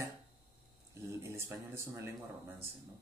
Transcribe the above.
El español es una lengua romance, ¿no?